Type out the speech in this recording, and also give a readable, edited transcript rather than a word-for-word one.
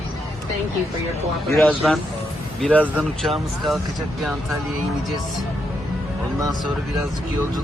Thank you for your cooperation. Birazdan uçağımız kalkacak ve Antalya'ya ineceğiz. Ondan sonra birazcık yolculuk.